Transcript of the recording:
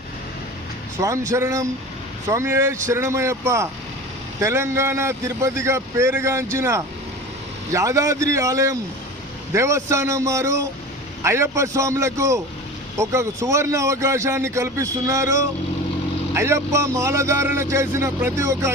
స్వామి శరణం, స్వామి శరణమయ్యప్ప. తెలంగాణ తిరుపతిగా పేరుగాంచిన యాదాద్రి ఆలయం దేవస్థానం వారు అయ్యప్ప స్వాములకు ఒక సువర్ణ అవకాశాన్ని కల్పిస్తున్నారు. అయ్యప్ప మాలధారణ చేసిన ప్రతి ఒక్క